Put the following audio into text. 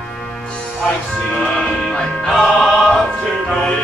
I see enough to know.